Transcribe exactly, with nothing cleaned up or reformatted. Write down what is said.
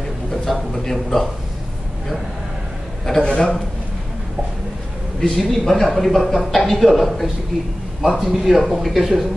Bukan satu benda yang mudah. Ya. Kadang-kadang di sini banyak melibatkan teknikal lah, dari segi multimedia, communication semua.